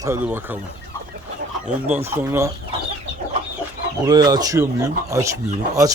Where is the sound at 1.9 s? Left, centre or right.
Centre.